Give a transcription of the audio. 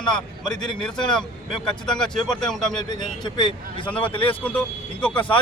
మరి దీనికి నిరసన మేము ఖచ్చితంగా చేపడుతూనే ఉంటామని చెప్పి ఈ సందర్భంగా తెలియజేసుకుంటూ ఇంకొకసారి.